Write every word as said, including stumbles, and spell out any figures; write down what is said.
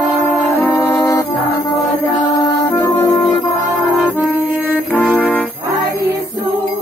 Заколядувати. Хай Ісус.